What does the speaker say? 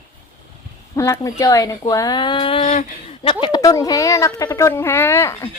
มารักมาจอยนะกว่า นักจะกระตุ้นฮะนักจะกระตุ้นฮะ